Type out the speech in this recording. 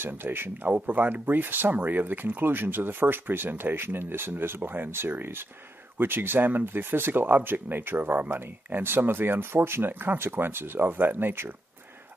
Presentation, I will provide a brief summary of the conclusions of the first presentation in this Invisible Hand series, which examined the physical object nature of our money and some of the unfortunate consequences of that nature.